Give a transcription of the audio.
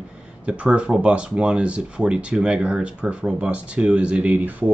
The peripheral bus 1 is at 42 megahertz, peripheral bus 2 is at 84.